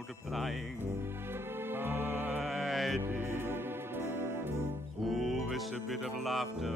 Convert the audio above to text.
Multiplying ideas. Oh, this a bit of laughter.